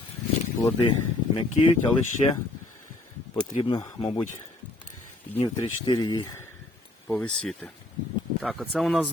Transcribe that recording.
Плоди м'якіють, але ще потрібно, мабуть, днів 3-4 їй повисіти. Так, оце у нас.